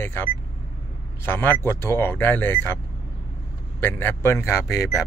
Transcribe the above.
ครับ สามารถกดโทรออกได้เลยครับ เป็น Apple CarPlay แบบ